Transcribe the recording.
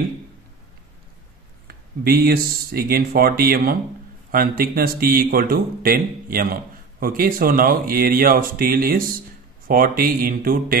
B is again 40 mm and thickness T equal to 10 mm. Okay, so now area of steel is 40 into 10.